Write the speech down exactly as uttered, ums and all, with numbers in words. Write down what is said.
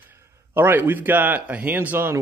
All right, we've got a hands-on